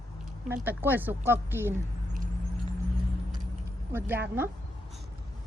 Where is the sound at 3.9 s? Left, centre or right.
Centre.